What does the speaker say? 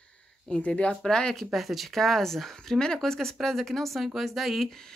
Entendeu? A praia aqui perto de casa, primeira coisa que as praias aqui não são iguais daí.